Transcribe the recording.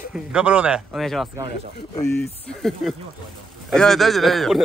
頑張ろうね。お願いします。頑張りましょう。いいっす。いや、大丈夫大丈夫。